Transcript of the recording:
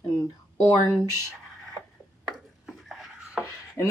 and orange. And